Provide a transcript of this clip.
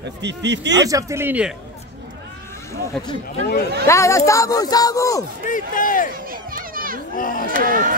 Jetzt tief, tief, tief! Aus auf die Linie! Da, Samu, Samu! Bitte!